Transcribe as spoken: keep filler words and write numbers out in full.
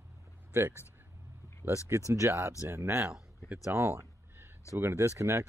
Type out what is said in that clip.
Fixed. Let's get some jobs in now. It's on. So we're gonna disconnect.